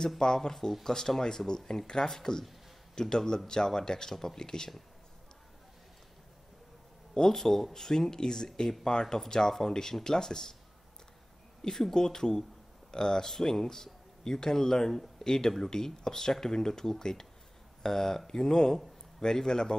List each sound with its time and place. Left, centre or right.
0.2 s speech: centre
7.2 s speech: centre
11.7 s speech: centre